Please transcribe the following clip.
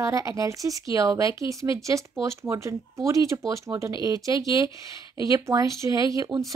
सारा एनालिसिस किया हुआ है कि इसमें just post modern, पूरी जो post modern as है, ये पॉइंट्स जो है ये उन।